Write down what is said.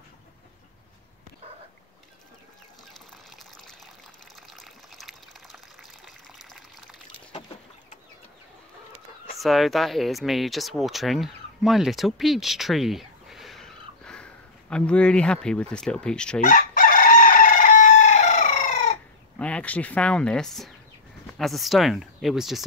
So that is me just watering my little peach tree. I'm really happy with this little peach tree. I actually found this as a stone. It was just